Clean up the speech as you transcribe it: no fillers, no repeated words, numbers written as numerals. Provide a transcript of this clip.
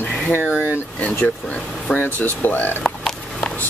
Herron and Jeff Francis Black.